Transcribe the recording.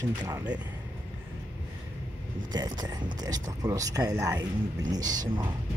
Centrale di Tete, in testa con lo skyline, benissimo.